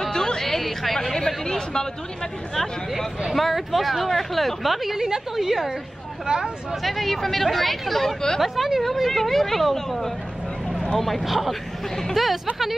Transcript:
Maar Denise, maar we doen niet met die garage dicht. Maar het was heel erg leuk. Waren jullie net al hier? Zijn wij hier vanmiddag doorheen gelopen? Wij zijn hier helemaal niet doorheen gelopen. Oh my god. Dus we gaan nu